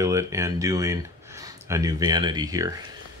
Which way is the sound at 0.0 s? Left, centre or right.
Centre.